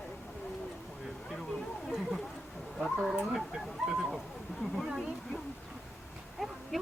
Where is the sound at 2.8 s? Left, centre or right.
Centre.